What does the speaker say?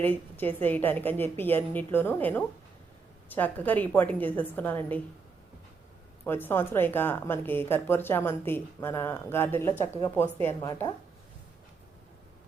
చేసేయటానికి అని చెప్పి ఇవన్నిట్లోనూ నేను చక్కగా రీపాటింగ్ చేసేసుకున్నానండి. వచ్చే సంవత్సరం ఇక మనకి కర్పూర చామంతి మన గార్డెన్లో చక్కగా పోస్తాయి అన్నమాట.